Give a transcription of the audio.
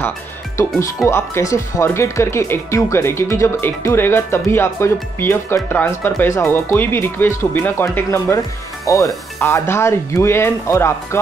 तो उसको आप कैसे फॉरगेट करके एक्टिव करें, क्योंकि जब एक्टिव रहेगा तभी आपका जो पीएफ का ट्रांसफ़र पैसा होगा। कोई भी रिक्वेस्ट हो बिना कॉन्टैक्ट नंबर और आधार, यूएएन और आपका।